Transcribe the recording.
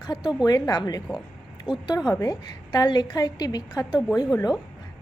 বিখ্যাত বইয়ের নাম লেখো। উত্তর হবে, তার লেখা একটি বিখ্যাত বই হলো।